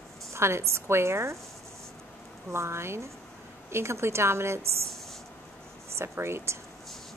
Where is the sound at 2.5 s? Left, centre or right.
Right.